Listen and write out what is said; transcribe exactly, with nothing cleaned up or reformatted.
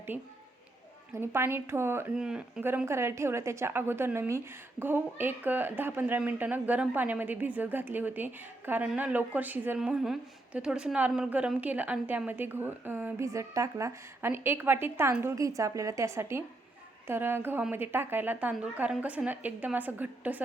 आणि पाणी ठो गरम करायला ठेवलं. त्याच्या अगोदर ना मी गहू एक दहा पंधरा मिनटं ना गरम पाण्यामध्ये भिजत घातले होते, कारण ना लवकर शिजल म्हणून. तर थोडंसं नॉर्मल गरम केलं आणि त्यामध्ये गहू भिजत टाकला. आणि एक वाटी तांदूळ घ्यायचा आपल्याला त्यासाठी, तर गव्हामध्ये टाकायला तांदूळ, कारण कसं ना एकदम असं घट्टसर.